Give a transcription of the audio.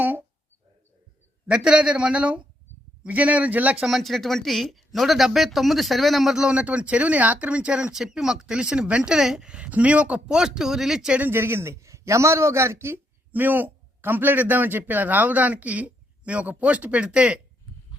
దత్తిరాజేరు మండలం, విజయనగరం జిల్లాకు సంబంధించినటువంటి 179 సర్వే నెంబర్లో ఉన్నటువంటి చెరువుని ఆక్రమించారని చెప్పి మాకు తెలిసిన వెంటనే మేము ఒక పోస్టు రిలీజ్ చేయడం జరిగింది. ఎంఆర్ఓ గారికి మేము కంప్లైంట్ ఇద్దామని చెప్పి ఇలా రావడానికి మేము ఒక పోస్ట్ పెడితే.